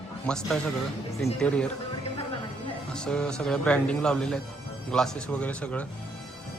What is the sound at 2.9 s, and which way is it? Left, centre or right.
Speech, centre.